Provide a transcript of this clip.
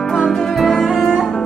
Of the